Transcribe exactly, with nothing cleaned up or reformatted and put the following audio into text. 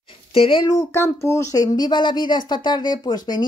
Terelu Campos en Viva la Vida esta tarde pues venía.